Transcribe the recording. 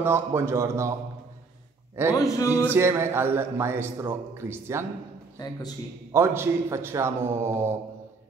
Buongiorno. Bonjour. Insieme al maestro Christian. Eccoci. Oggi facciamo